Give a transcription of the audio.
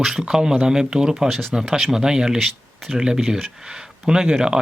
Boşluk kalmadan ve doğru parçasından taşmadan yerleştirilebiliyor. Buna göre.